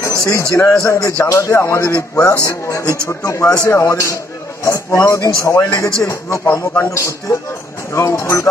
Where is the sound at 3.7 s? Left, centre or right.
Left.